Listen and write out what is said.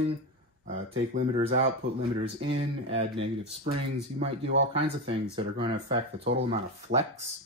Take limiters out, put limiters in, add negative springs. You might do all kinds of things that are going to affect the total amount of flex.